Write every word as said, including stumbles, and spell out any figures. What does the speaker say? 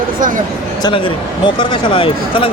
सांगा. चला घरी, मोकार कशाला आहे? चला.